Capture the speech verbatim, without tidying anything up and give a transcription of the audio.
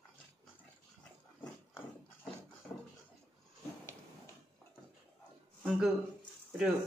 നമുക്ക് ഒരു.